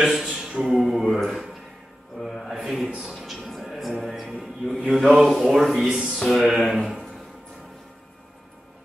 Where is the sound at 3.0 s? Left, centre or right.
Centre.